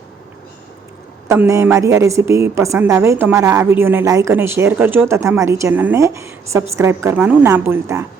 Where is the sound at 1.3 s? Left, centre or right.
Centre.